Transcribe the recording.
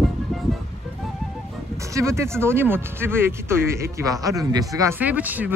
秩父鉄道にも秩父駅という駅はあるんですが、西武秩父